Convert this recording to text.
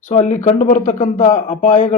So ಅಲ್ಲಿ ಕಂಡು ಬರ್ತಕ್ಕಂಥ ಅಪಾಯಗಳ.